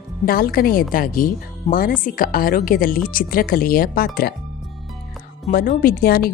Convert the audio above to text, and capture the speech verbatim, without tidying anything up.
ನಾಲ್ಕನೆಯದಾಗಿ, ಮಾನಸಿಕ ಆರೋಗ್ಯದಲ್ಲಿ ಚಿತ್ರಕಲೆಯ ಪಾತ್ರ. ಮನೋವಿಜ್ಞಾನಿಗಳು.